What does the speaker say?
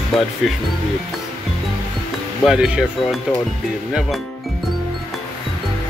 Bad fish, my peeps. Body chef round town, people. Never.